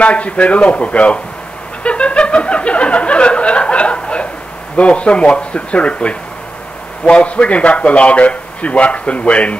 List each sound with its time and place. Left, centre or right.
0.0 s a man's voice: left
1.8 s music: left
4.7 s a man's voice: left